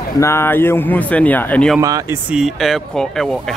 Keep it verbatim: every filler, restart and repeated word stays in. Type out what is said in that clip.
Na yɛnhu sɛnea nneɛma esi ɛrekɔ ɛwɔ.